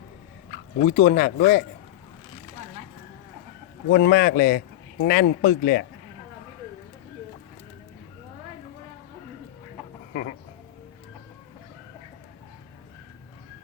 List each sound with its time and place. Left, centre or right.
0.8 s speech: left
3.8 s speech: left
10.1 s chicken: left